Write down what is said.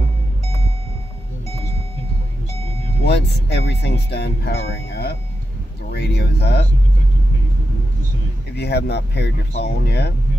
Once everything's done powering up, the radio's up. If you have not paired your phone yet,